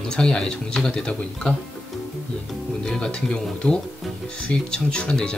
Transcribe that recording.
영상이 아예 정지가 되다 보니까 오늘 같은 경우도 수익 창출은 되지.